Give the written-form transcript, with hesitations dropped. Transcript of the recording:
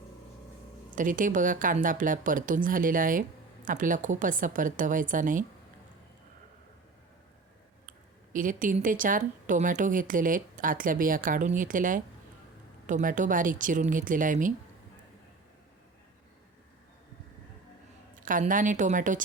तर इथे बघा कांदा आपला परतून झालेला आहे. आपल्याला खूप असा परतवायचा नाही. इथे 3 ते 4 टोमॅटो घेतलेले आहेत, आतल्या बिया काढून घेतलेल्या आहे. टोमॅटो बारीक चिरून घेतलेला आहे मी. कांदा आणि टोमॅटो.